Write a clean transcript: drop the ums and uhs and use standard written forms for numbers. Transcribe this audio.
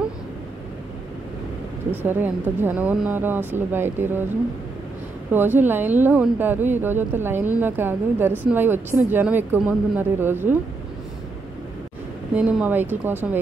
చూసారు ఎంత జనం ఉన్నారో అసలు బయట. ఈరోజు రోజు లైన్లో ఉంటారు, ఈరోజు అయితే లైన్లో కాదు, దర్శనం అయి వచ్చిన జనం ఎక్కువ మంది ఉన్నారు ఈరోజు. నేను మా వెహికల్ కోసం.